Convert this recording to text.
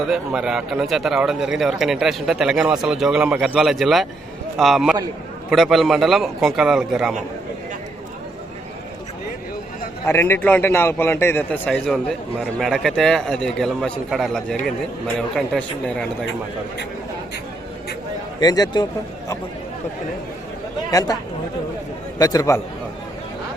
మరి అక్కడ నుంచి అయితే రావడం జరిగింది. ఎవరికైనా ఇంట్రెస్ట్ ఉంటే తెలంగాణ వాసాలు జోగులాంబ గద్వాల జిల్లా పుడపల్లి మండలం కొంకలాల గ్రామం. ఆ రెండిట్లో అంటే నాలుగు పళ్ళు అంటే ఇదైతే సైజు ఉంది. మరి మెడకైతే అది గెలం భాష కాడ అలా జరిగింది. మరి ఎవరికైనా ఇంట్రెస్ట్ ఉంటే నేను రెండు దగ్గర మాట్లాడతాను. ఏం చెప్తావు? ఎంత? 1,00,000 రూపాయలు.